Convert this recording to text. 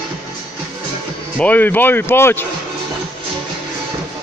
Bojuj, bojuj, poď!